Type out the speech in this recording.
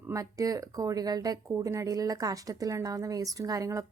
മറ്റ് കോഴികളുടെ കൂടിനടിയിലുള്ള കാഷ്ടത്തിലുണ്ടാകുന്ന വേസ്റ്റും കാര്യങ്ങളൊക്കെ.